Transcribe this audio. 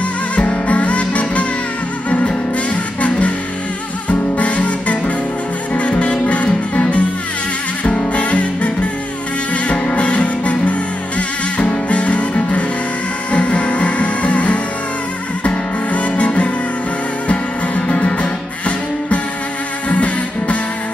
(no speech)